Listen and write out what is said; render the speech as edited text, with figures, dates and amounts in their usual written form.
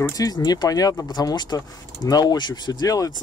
Крутить, непонятно, потому что на ощупь все делается.